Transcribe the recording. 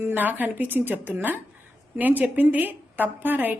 నాకు అనిపించింది చెప్తున్నా. నేను చెప్పింది తప్ప రైట్.